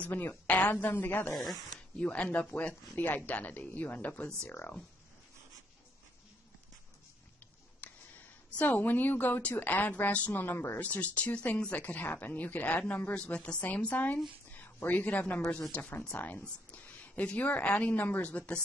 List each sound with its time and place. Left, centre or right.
0.0 s speech: left
1.3 s speech: centre
1.8 s speech: centre
7.8 s a sound: centre
8.5 s speech: left
10.8 s a woman's voice: left